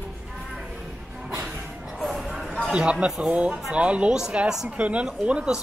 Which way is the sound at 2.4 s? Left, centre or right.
Centre.